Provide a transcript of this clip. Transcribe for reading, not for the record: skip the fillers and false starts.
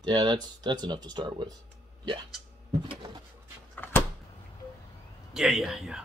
Yeah, that's enough to start with. Yeah. Yeah.